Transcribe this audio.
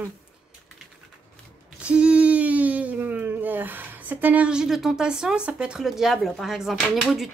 Cette énergie de tentation, ça peut être le diable, par exemple, au niveau du